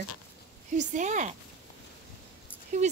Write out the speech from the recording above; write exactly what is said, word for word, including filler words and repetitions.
Who's that? Who is